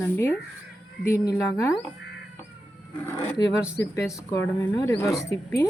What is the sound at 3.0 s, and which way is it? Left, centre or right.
Speech, centre.